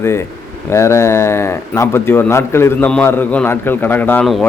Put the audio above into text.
வேறு 41 நாட்கள் இருந்த மாதிரி இருக்கும். நாட்கள் கடகடான்னு.